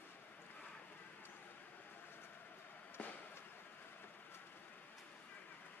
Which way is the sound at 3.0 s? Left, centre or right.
Left.